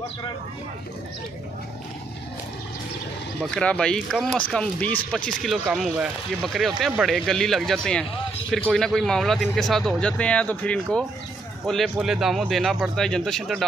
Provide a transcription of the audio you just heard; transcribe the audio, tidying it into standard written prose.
बकरा भाई कम अज़ कम 20-25 किलो कम हुआ है। ये बकरे होते हैं बड़े, गली लग जाते हैं, फिर कोई ना कोई मामला इनके साथ हो जाते हैं, तो फिर इनको पोले पोले दामों देना पड़ता है, जंतर शंतर।